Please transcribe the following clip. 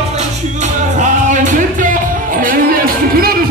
Audito. Oh yes.